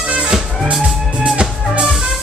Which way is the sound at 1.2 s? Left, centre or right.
Right.